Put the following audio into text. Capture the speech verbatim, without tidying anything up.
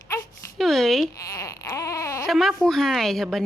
เฮ้ย สมาผู้หายเถอะบัด